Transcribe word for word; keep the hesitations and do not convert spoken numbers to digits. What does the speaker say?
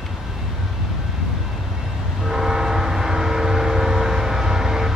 (no speech)